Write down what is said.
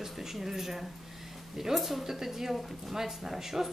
Очень рыжая. Берется вот это дело, поднимается на расческу.